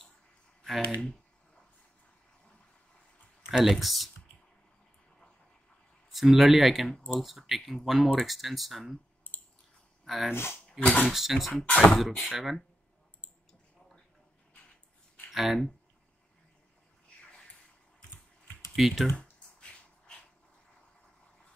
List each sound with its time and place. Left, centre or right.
3.4 s speech: centre
3.7 s speech: centre
6.0 s speech: centre
9.3 s a sound: left
10.0 s speech: centre
10.3 s speech: left
10.8 s speech: left
11.1 s speech: centre
11.7 s speech: centre
12.0 s speech: centre
15.3 s speech: centre
18.8 s speech: centre
19.6 s a sound: left